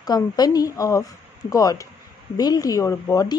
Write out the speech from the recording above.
Company of God. Build your body.